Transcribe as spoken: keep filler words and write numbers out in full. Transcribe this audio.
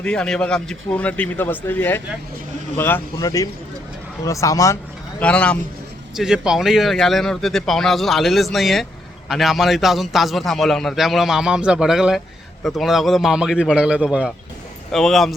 आणि हे बघा, आमची पूर्ण टीम इथं बसलेली आहे. बघा, पूर्ण टीम, पूर्ण सामान, कारण आमचे जे पाहुणे यायला येणार होते ते पाहुणे अजून आलेलेच नाही आहे आणि आम्हाला इथं अजून तासभर थांबावं लागणार. त्यामुळे मामा आमचा भडकला आहे. तर तुम्हाला दाखवतो मामा किती भडकलाय तो. बघा, हे बघा आमचा.